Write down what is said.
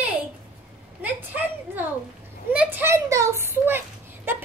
Big Nintendo Switch, the.